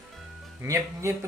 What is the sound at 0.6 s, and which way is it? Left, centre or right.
Speech, right.